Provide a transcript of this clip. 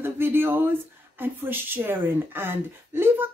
The videos and for sharing, and leave a